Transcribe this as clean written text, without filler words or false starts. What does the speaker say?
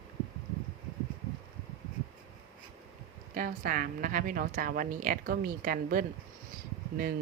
93 นะคะ พี่น้องจ๋าวันนี้แอดก็มีการเบิ้ล1